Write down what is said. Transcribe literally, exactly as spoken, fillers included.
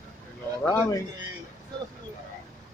Que lo graben.